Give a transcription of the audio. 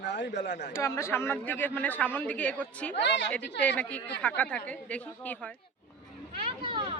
তো আমরা সামনের দিকে মানে সামন দিকে এগোচ্ছি, এদিকটায় নাকি একটু ফাঁকা থাকে, দেখি কি হয়।